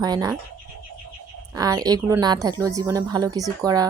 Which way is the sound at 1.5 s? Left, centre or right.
Centre.